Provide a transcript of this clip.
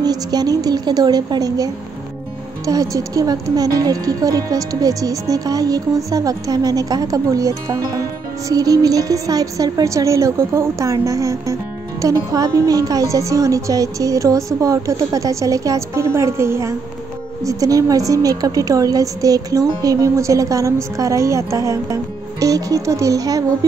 हिचकियाँ नहीं, दिल के दौरे पड़ेंगे। तहज्जुद के वक्त मैंने लड़की को रिक्वेस्ट भेजी, इसने कहा ये कौन सा वक्त है? मैंने कहा कबूलियत का। सीढ़ी मिली कि साहिब सर पर चढ़े लोगों को उतारना है। तनख्वाह भी महंगाई जैसी होनी चाहिए थी, रोज़ सुबह उठो तो पता चले कि आज फिर बढ़ गई है। जितने मर्जी मेकअप ट्यूटोरियल्स देख लूँ फिर भी मुझे लगाना मस्कारा ही आता है। एक ही तो दिल है, वो भी।